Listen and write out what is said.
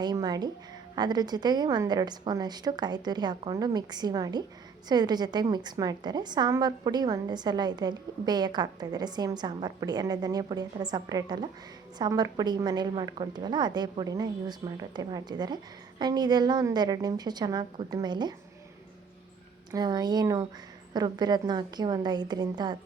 ಮಾಡಿ ಅದ್ರ ಜೊತೆಗೆ ಒಂದೆರಡು ಸ್ಪೂನಷ್ಟು ಕಾಯಿ ತುರಿ ಹಾಕ್ಕೊಂಡು ಮಿಕ್ಸಿ ಮಾಡಿ, ಸೊ ಇದ್ರ ಜೊತೆಗೆ ಮಿಕ್ಸ್ ಮಾಡ್ತಾರೆ. ಸಾಂಬಾರು ಪುಡಿ ಒಂದೇ ಸಲ ಇದರಲ್ಲಿ ಬೇಯಕ್ಕೆ ಹಾಕ್ತಾಯಿದ್ದಾರೆ. ಸೇಮ್ ಸಾಂಬಾರು ಪುಡಿ, ಅಂದರೆ ಧನಿಯಾ ಪುಡಿ ಆ ಥರ ಸಪ್ರೇಟ್ ಅಲ್ಲ, ಸಾಂಬಾರು ಪುಡಿ ಮನೇಲಿ ಮಾಡ್ಕೊಳ್ತೀವಲ್ಲ ಅದೇ ಪುಡಿನ ಯೂಸ್ ಮಾಡ್ತಿದ್ದಾರೆ. ಆ್ಯಂಡ್ ಇದೆಲ್ಲ ಒಂದೆರಡು ನಿಮಿಷ ಚೆನ್ನಾಗಿ ಕುದ್ಮೇಲೆ ಏನು ರುಬ್ಬಿರೋದನ್ನ ಹಾಕಿ ಒಂದು 5ರಿಂದ 10.